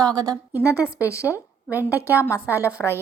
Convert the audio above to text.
സ്വാഗതം. ഇന്നത്തെ സ്പെഷ്യൽ വെണ്ടയ്ക്ക മസാല ഫ്രൈ.